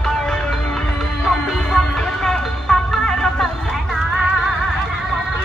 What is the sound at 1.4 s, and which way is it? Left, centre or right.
Music, centre.